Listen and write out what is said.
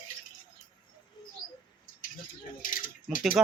Mukti.